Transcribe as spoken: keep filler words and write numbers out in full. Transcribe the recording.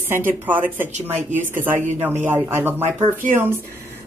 Scented products that you might use, because I, you know me, I, I love my perfumes.